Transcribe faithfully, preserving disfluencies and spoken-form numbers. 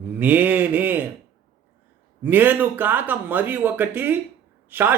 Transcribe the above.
నేనే, నేను కాక మరి ఒకటి.